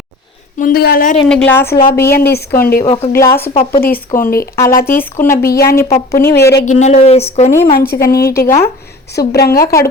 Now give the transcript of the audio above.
ముందుగాల 2 గ్లాసుల బియ్యం తీసుకోండి, 1 గ్లాసు పప్పు తీసుకోండి. అలా తీసుకున్న బియ్యాన్ని పప్పుని వేరే గిన్నెలో వేసుకొని మంచిగా నీట్గా శుభ్రంగా.